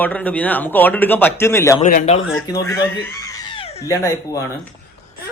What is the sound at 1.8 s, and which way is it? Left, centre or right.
Speech, left.